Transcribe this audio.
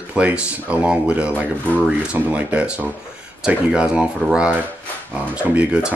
Place along with a brewery or something like that. So taking you guys along for the ride. It's gonna be a good time.